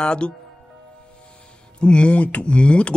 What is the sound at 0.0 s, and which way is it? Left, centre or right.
Speech, left.